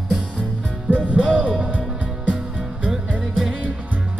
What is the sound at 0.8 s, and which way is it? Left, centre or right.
Music, right.